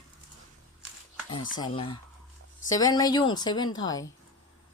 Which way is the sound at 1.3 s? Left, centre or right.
Centre.